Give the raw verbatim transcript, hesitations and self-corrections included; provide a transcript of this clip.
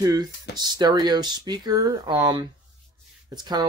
Bluetooth stereo speaker. Um, it's kind of